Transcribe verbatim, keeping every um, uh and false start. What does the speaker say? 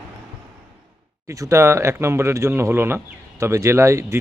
কিছুটা এক নম্বরের জন্য হলো না, তবে জেলায়।